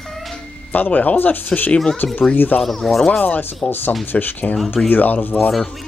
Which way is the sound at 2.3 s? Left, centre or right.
Left.